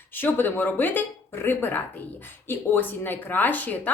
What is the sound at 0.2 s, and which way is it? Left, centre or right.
A woman's voice, left.